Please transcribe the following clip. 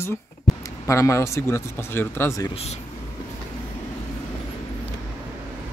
Para maior segurança dos passageiros traseiros.